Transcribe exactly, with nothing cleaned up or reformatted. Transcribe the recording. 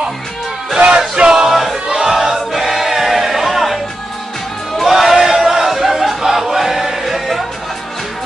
The choice was made. What if I lose my way?